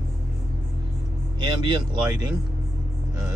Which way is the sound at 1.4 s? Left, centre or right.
Centre.